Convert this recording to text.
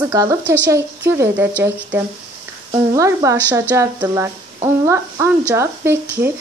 Qalıb təşəkkür edəcəkdi. Onlar barışacaqdılar. Onlar ancaq Bekki.